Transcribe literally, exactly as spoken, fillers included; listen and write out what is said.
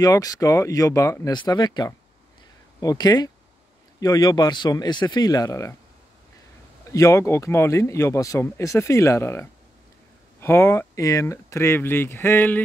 Jag ska jobba nästa vecka. Okej? Jag jobbar som S F I-lärare. Jag och Malin jobbar som S F I-lärare. Ha en trevlig helg.